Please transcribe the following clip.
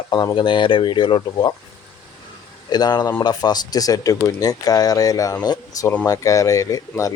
അപ്പോൾ നമുക്ക് നേരെ വീഡിയോയിലോട്ട് പോവാം. ഇതാണ് നമ്മുടെ ഫസ്റ്റ് സെറ്റ് കുഞ്ഞ്. കയറയിലാണ്, സുർമ കയറയിൽ. നല്ല